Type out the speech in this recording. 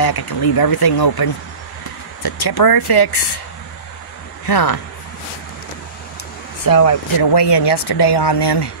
I can leave everything open. It's a temporary fix. Huh. So I did a weigh-in yesterday on them.